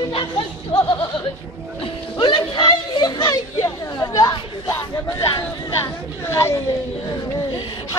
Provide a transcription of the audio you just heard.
ولك خيي خيي، لا لا لا لا.